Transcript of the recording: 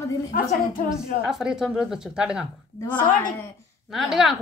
14 bilood. 14 bilood baad joogtaa dhigaanku. Soo dhig. Naa dhigaanku.